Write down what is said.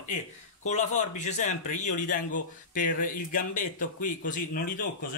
E con la forbice sempre io li tengo per il gambetto qui, così non li tocco, se